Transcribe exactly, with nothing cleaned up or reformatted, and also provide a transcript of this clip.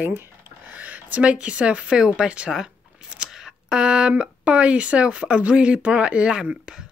To make yourself feel better, um, buy yourself a really bright lamp.